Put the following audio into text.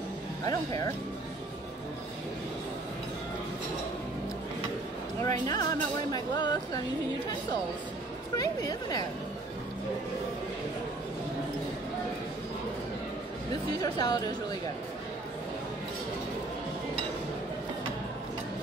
I don't care. Well, right now, I'm not wearing my gloves because I'm using utensils. It's crazy, isn't it? This Caesar salad is really good.